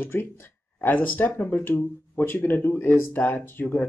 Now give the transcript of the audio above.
As a step number two, what you're going to do is that you're going to